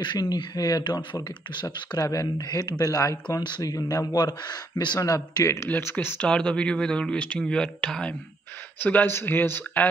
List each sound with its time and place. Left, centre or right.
0.2 s speech: left
2.0 s a man's voice: left
5.7 s speech: left
6.2 s speech: centre
8.7 s speech: left